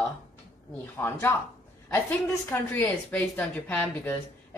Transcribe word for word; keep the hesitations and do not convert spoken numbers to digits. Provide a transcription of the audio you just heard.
Nihonja. I think this country is based on Japan because